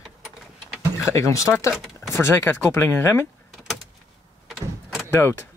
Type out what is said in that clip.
Ik ga hem starten. Voor de zekerheid koppeling en rem in. Dood.